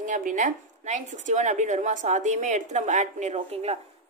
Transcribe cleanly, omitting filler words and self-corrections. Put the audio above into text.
அப்படின்னா 961 அப்படின்னு வருமா? ஸோ அதையுமே எடுத்து நம்ம ஆட் பண்ணிடுறோம், ஓகேங்களா?